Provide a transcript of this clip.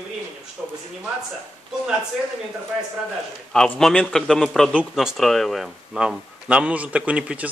Временем, чтобы заниматься полноценными enterprise продажами. А в момент, когда мы продукт настраиваем, нам нужен такой непритязательный.